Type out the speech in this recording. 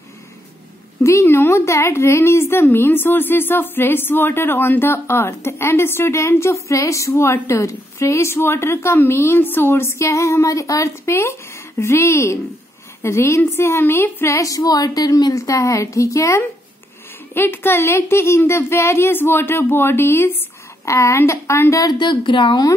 We know that rain is the main sources of fresh water on the earth. And student, जो fresh water का main source क्या है हमारे अर्थ पे? Rain. Rain से हमें fresh water मिलता है, ठीक है। It collect in the various water bodies and under the ground.